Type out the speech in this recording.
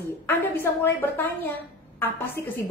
Anda bisa mulai bertanya, apa sih kesibukan?